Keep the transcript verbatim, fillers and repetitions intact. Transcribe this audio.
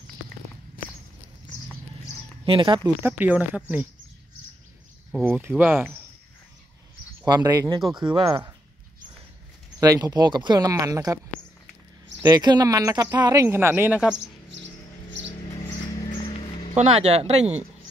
นี่นะครับดูดแป๊บเดียวนะครับนี่ โอ้โหถือว่า ความแรงนี่ก็คือว่า แรงพอๆกับเครื่องน้ำมันนะครับ แต่เครื่องน้ำมันนะครับถ้าเร่งขนาดนี้นะครับ ก็น่าจะเร่ง